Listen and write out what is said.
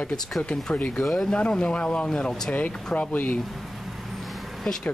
Like it's cooking pretty good. I don't know how long that'll take. Probably fish cook.